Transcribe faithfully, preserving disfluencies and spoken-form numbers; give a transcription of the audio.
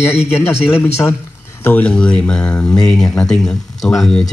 Ý kiến nhạc sĩ Lê Minh Sơn. Tôi là người mà mê nhạc Latin lắm. Tôi Vâng.